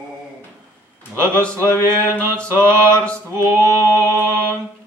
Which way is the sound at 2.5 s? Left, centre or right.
Right.